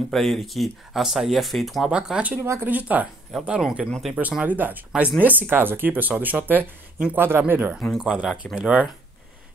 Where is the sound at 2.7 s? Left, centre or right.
Right.